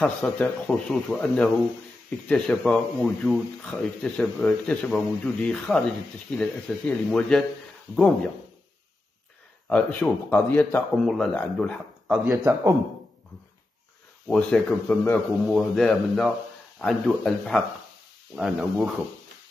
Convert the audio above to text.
خاصة خصوص وأنه اكتشف وجوده خارج التشكيلة الأساسية لمواجهة غامبيا. شوف قضية تاع أم، الله لا عنده الحق، قضية تاع أم وساكن فماك ومو هذا منا عنده ألف حق. أنا نقول لكم.